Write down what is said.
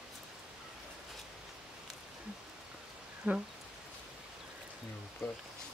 Jo.